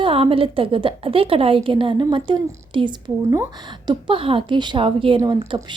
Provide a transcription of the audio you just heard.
ಆಮೇಲೆ ತೆಗೆದು ಅದೇ ಕಡಾಯಿಗೆ ನಾನು ಮತ್ತೆ 1 ಟೀ ಸ್ಪೂನು ತುಪ್ಪ ಹಾಕಿ ಶಾವಿಗೆಯನ್ನು 1 ಕಪ್.